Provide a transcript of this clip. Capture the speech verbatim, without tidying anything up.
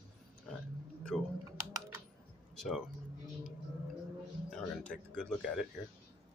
All right, cool. So now we're gonna take a good look at it here.